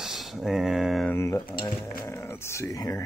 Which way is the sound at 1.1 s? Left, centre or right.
Left.